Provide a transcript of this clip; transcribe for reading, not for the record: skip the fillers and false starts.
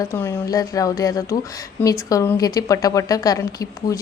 तर मी म्हटलं राहू दे आता तू, मीच करून घेते पटापट, कारण की पूजा.